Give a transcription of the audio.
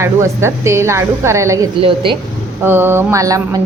लाडू असतात, ते लाडू करायला घेतले होते. मला म्हणजे.